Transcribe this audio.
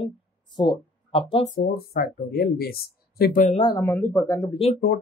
4. அப்போ 4 factorial ways. So இப்போ எல்லாம் நம்ம வந்து இப்போ கண்டுபிடிக்க.